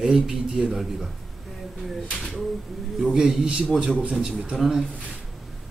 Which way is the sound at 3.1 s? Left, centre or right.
Centre.